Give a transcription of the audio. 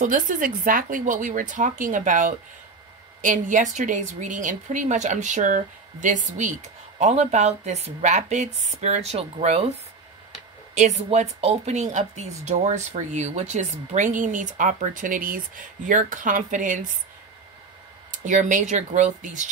So this is exactly what we were talking about in yesterday's reading, and pretty much, I'm sure, this week, all about this rapid spiritual growth is what's opening up these doors for you, which is bringing these opportunities, your confidence, your major growth, these